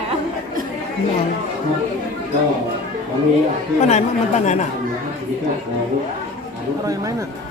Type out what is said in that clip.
ไม่เอา ไปไหนมันไปไหนน่ะ อร่อยไหมน่ะ?